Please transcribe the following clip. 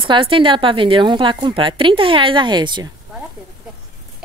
Claras tem dela pra vender, nós vamos lá comprar. R$ 30 a réstia. Vale a pena. Porque